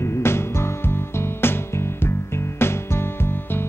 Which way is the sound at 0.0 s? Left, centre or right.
Left.